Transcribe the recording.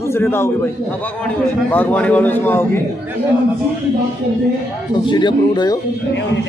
दूसरे आओगी भाई, बागवानी वाले उसमें आओगी, सब्सिडी अप्रूव्ड है यो।